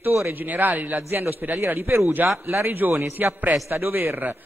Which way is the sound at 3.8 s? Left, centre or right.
Right.